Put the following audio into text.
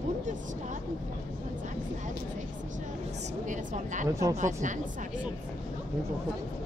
Bundesstaaten von Sachsen, also sächsische, nee, das war Land damals, Land Sachsen. 1914.